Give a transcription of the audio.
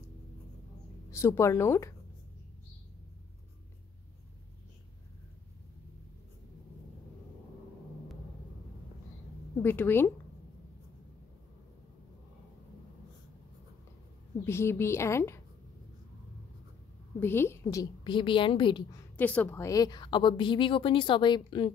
Supernode between VB and VD, VB and VD। त्यसो भए अब VB को पनि सबै।